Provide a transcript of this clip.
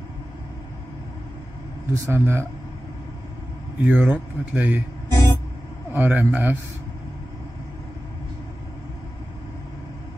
دوس على Europe هتلاقي RMF.